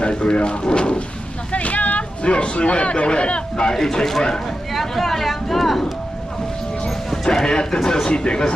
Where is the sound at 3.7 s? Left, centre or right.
Centre.